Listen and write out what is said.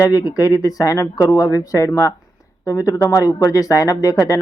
કે કઈ રીતે સાઇન અપ કરવું આ વેબસાઇટમાં. તો મિત્રો, તમારી ઉપર જે સાઇન અપ દેખાય તેના.